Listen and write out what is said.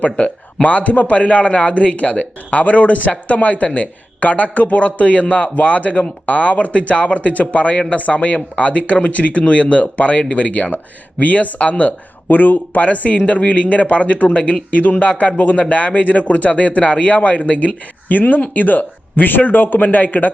പ്പെട്ട് മാധ്യമ പരിലാളന ആഗ്രഹിക്കാതെ അവരോട് ശക്തമായി തന്നെ കടക്ക് പുറത്ത് എന്ന വാചകം ആവർത്തിച്ചാവർത്തിച്ച് പറയേണ്ട സമയം അതിക്രമിച്ചിരിക്കുന്നു എന്ന് പറയേണ്ടി വരികയാണ്. VS അന്ന് ഒരു പരസ്യ ഇന്റർവ്യൂവിൽ ഇങ്ങനെ പറഞ്ഞിട്ടുണ്ടെങ്കിൽ ഇതുണ്ടാക്കാൻ പോകുന്ന ഡാമേജിനെ കുറിച്ച് അദ്ദേഹത്തിന് അറിയാമായിരുന്നെങ്കിൽ ഇന്നും ഇത് വിഷ്വൽ ഡോക്യുമെന്റായി.